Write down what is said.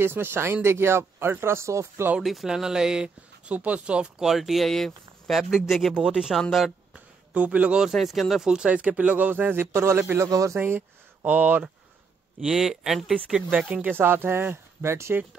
इसमें शाइन देखिए आप, ultra soft cloudy flannel है ये, super soft quality है ये। फैब्रिक देखिए बहुत ही शानदार। 2 पिलो कवर्स हैं इसके अंदर, फुल साइज के पिलो कवर्स हैं, जिपर वाले पिलो कवर्स हैं ये। और ये anti skid banking के साथ है बेडशीट।